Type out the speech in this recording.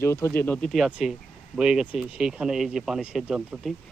যৌথ যে নদীটি আছে বয়ে গেছে, সেইখানে এই যে পানি সেচ যন্ত্রটি।